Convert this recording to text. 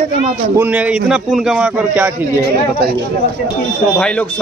पुण्य, इतना पुण्य कमा कर क्या कीजिएगा बताइए। तो भाई लोग।